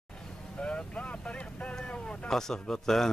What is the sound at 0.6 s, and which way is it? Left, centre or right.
Speech, left.